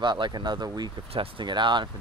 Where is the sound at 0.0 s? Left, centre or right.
Right.